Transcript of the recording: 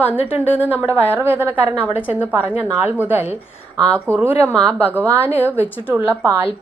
വന്നിട്ടുണ്ട് എന്ന് നമ്മുടെ വയറുവേദനക്കാരൻ അവിടെ ചെന്ന് പറഞ്ഞ നാൾ മുതൽ ആ കുറൂരമ്മ ഭഗവാന് വെച്ചിട്ടുള്ള പാൽ